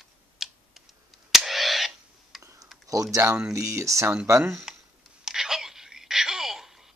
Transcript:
Hold down the sound button.